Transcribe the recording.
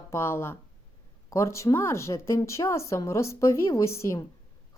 Пала. Корчмар же тим часом розповів усім,